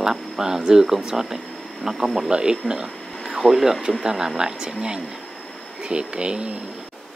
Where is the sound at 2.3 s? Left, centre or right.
Centre.